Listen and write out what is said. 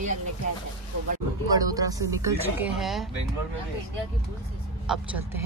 वडोदरा से निकल चुके हैं, अब चलते हैं।